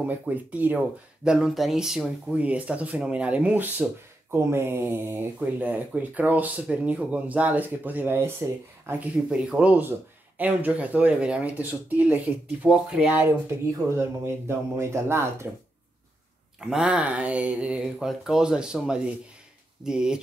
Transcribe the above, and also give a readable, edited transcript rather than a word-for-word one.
Come quel tiro da lontanissimo in cui è stato fenomenale Musso, come quel cross per Nico Gonzalez che poteva essere anche più pericoloso. È un giocatore veramente sottile che ti può creare un pericolo da un momento all'altro, ma è qualcosa insomma di